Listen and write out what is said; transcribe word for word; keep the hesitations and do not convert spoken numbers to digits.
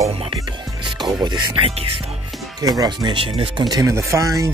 Oh, my people, let's go with this Nike stuff. Okay, Ross Nation, let's continue the find.